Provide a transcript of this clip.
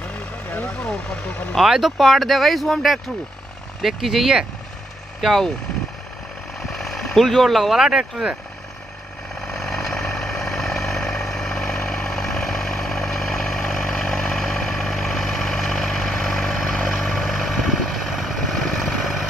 आज तो पाट देगा इस हम ट्रैक्टर को, देख की चाहिए क्या वो फुल जोर लगवा रहा ट्रैक्टर से।